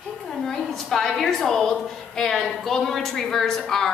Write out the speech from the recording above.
Hey Conroy, he's 5 years old, and golden retrievers are